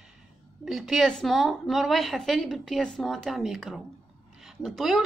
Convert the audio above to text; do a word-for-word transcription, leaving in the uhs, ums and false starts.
بال piècement، مرويحه ثاني بال piècement تاع ميكرو. نطويو.